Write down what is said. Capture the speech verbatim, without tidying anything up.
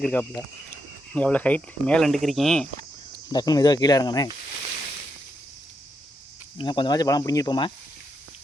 இருக்காப்புல. எவ்வளோ ஹைட் மேலே நின்றுக்கிறீங்க, டக்குன்னு மெதுவாக கீழே இறங்கணே. இன்னும் கொஞ்சமாச்சும் பழம் பிடிங்கிருப்போமா?